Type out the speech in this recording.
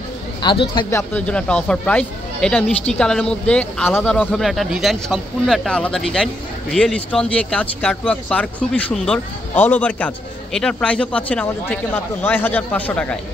আজও থাকবে আপনাদের জন্য একটা অফার প্রাইস। এটা মিষ্টি কালারের মধ্যে আলাদা রকমের একটা ডিজাইন, সম্পূর্ণ একটা আলাদা design, real stone দিয়ে কাজ, কাটওয়ার্ক পার, খুবই সুন্দর অল ওভার কাজ। এটার প্রাইসও পাচ্ছেন আমাদের থেকে মাত্র 9500 টাকায়।